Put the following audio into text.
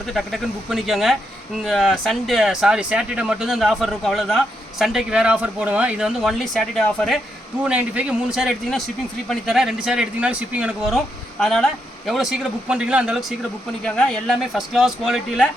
டக்கு டக்குன்னு புக் பண்ணிக்கோங்க. இந்த Sunday, sorry, Saturday மட்டும் தான் இந்த ஆஃபர் இருக்கும், அவ்வளோதான். சண்டேக்கு வேறு ஆஃபர் போடுவேன். இது வந்து only Saturday offer. 295க்கு மூணு சேரீ எடுத்தீங்கன்னா ஷிப்பிங் ஃப்ரீ பண்ணி தரேன். ரெண்டு சேரீ எடுத்தீங்கன்னா ஷிப்பிங் எனக்கு வரும். அதனால் எவ்வளோ சீக்கிரம் புக் பண்ணுறீங்களோ அந்த அளவுக்கு சீக்கிரம் புக் பண்ணிக்கோங்க. எல்லாமே ஃபஸ்ட் கிளாஸ் குவாலிட்டியில்.